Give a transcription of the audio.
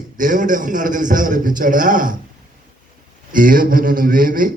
దేవుడు ఏమన్నాడు తెలుసా? ఒరే పిచ్చాడా, యోబును నువ్వేమి?